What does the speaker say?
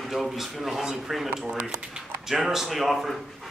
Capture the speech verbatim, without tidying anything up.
Dobie's Funeral Home and Crematory generously offered.